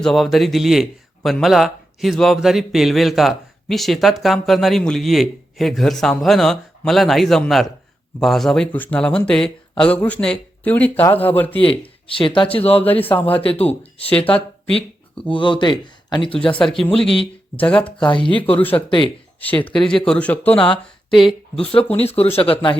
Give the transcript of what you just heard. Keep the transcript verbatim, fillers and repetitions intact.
जबाबदारी दिली आहे, पण मला ही जबाबदारी पेलवेल का? मी शेतात काम करणारी मुलगी आहे, हे घर सांभाळणं मला नाही जमणार. बाजाबाई कृष्णाला म्हणते, अगं कृष्णे, तेवढी का घाबरतीये? शेताची जबाबदारी सांभाळते तू, शेतात पीक उगवते आणि तुझ्यासारखी मुलगी जगात काहीही करू शकते. शेतकरी जे करू शकतो ना ते दुसरं कुणीच करू शकत नाही.